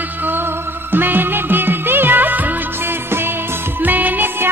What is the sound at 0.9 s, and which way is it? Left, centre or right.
Music, right.